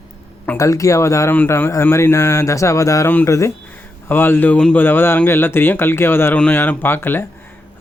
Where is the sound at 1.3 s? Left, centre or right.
Left.